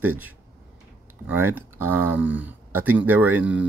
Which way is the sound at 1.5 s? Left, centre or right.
Centre.